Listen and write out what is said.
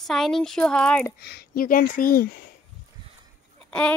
Shining so hard, you can see. And